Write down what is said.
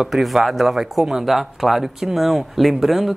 Privada ela vai comandar? Claro que não. Lembrando